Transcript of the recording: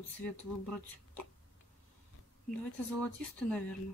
Цвет выбрать. Давайте золотистый, наверное.